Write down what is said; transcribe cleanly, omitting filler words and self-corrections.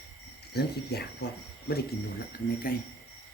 เรื่องคิดอยากเพราะไม่ได้กินโดนละเครื่องในไก่